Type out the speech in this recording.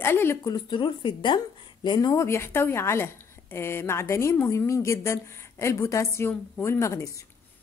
بتقلل الكوليسترول في الدم لأن هو بيحتوي على معدنين مهمين جدا، البوتاسيوم والمغنيسيوم.